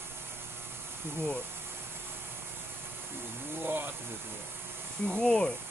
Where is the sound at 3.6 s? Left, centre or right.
Right.